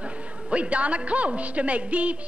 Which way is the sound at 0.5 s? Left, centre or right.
Right.